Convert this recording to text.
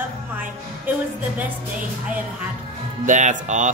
It was the best day I ever had. That's awesome.